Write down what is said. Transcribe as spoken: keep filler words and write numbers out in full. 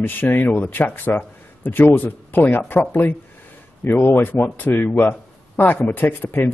Machine or the chucks are, the jaws are pulling up properly. You always want to uh, mark them with texta pen.